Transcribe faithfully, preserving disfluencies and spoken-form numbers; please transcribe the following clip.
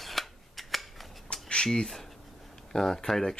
Sheath, uh, Kydex.